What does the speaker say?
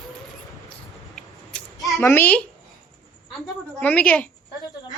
Mummy, mummy घे.